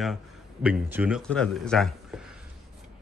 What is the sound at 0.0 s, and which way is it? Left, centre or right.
Speech, centre.